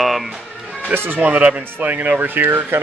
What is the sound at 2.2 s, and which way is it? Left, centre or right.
Speech, right.